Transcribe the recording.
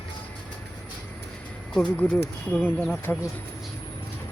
Kabiguru Rabindranath Thakur.